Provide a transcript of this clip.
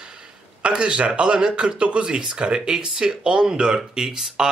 Arkadaşlar alanı 49x kare eksi 14x.